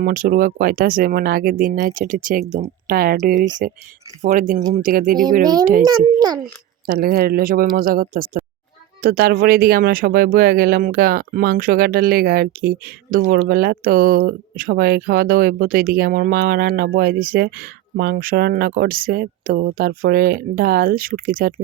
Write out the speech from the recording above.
আমার ছোট কাকু আইতাছে, মানে আগের দিন নাইচে টিচে একদম টায়ার্ড হয়ে রইছে, পরের দিন ঘুম থেকে দেরি করে উঠে আইছে, তাহলে সবাই মজা করতেছে। তো তারপরে এদিকে আমরা সবাই বয়ে গেলাম গা মাংস কাটার লেগা আর কি দুপুরবেলা। তো সবাই খাওয়া দাওয়া হইব। তো এদিকে আমার মা রান্না বয় দিছে, মাংস রান্না করছে, তো তারপরে ডাল, শুটকি চাটনি।